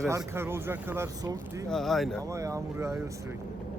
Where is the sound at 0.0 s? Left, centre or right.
Centre.